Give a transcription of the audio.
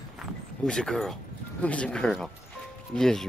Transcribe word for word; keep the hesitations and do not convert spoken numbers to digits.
Who's a girl? Who's a girl? Yes, you.